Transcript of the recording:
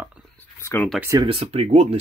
Скажем так, сервисопригодность.